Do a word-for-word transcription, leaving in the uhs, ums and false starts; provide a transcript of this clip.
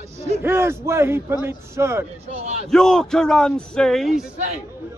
Here's where he permits shirk. Your Quran says.